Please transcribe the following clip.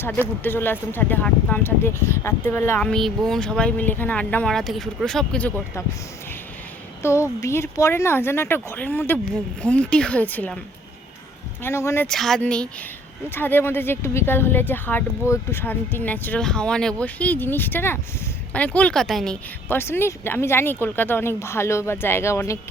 ছাদে ঘুরতে চলে আসতাম, ছাদে হাঁটতাম, ছাদে রাত্রেবেলা আমি, বোন সবাই মিলে এখানে আড্ডা মারা থেকে শুরু করে সব কিছু করতাম। তো বিয়ের পরে না যেন একটা ঘরের মধ্যে ঘুমটি হয়েছিলাম, কেন ওখানে ছাদ নেই। ছাদের মধ্যে যে একটু বিকাল হলে যে হাঁটবো, একটু শান্তি ন্যাচারাল হাওয়া নেবো, সেই জিনিসটা না মানে কলকাতায় নেই। পার্সোনালি আমি জানি কলকাতা অনেক ভালো বা জায়গা অনেক।